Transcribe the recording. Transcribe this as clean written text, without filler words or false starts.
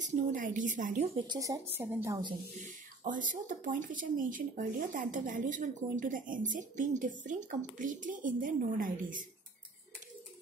Node ID's value, which is at 7000. Also, the point which I mentioned earlier, that the values will go into the nset being differing completely in their node IDs.